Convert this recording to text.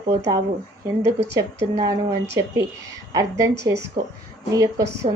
పోతావు. ఎందుకు చెప్తున్నాను అని చెప్పి అర్థం చేసుకో. నీ యొక్క.